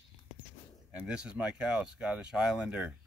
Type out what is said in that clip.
And this is my cow, Scottish Highlander.